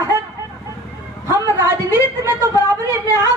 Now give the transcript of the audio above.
हम राजनीति में तो बराबरी में आ।